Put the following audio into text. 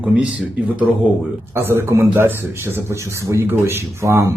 Комісію і виторговую. А за рекомендацію ще заплачу свої гроші вам.